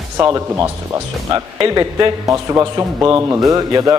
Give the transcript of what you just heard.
Sağlıklı mastürbasyonlar. Elbette mastürbasyon bağımlılığı ya da